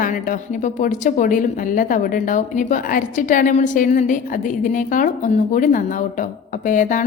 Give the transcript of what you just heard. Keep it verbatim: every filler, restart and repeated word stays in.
ആണ് കേട്ടോ. ഇനിയിപ്പോൾ പൊടിച്ച പൊടിയിലും നല്ല തവിടുണ്ടാവും. ഇനിയിപ്പോൾ അരച്ചിട്ടാണ് നമ്മൾ ചെയ്യുന്നുണ്ടെങ്കിൽ അത് ഇതിനേക്കാളും ഒന്നും കൂടി നന്നാവും കേട്ടോ. അപ്പോൾ ഏതാണ്?